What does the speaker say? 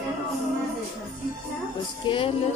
Pues, ¿qué les